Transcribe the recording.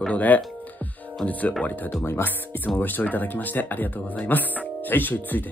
ことで、本日終わりたいと思います。いつもご視聴いただきましてありがとうございます。シェイシェイついて。